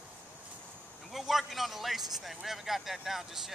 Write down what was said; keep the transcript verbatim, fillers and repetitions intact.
And we're working on the laces thing. We haven't got that down just yet.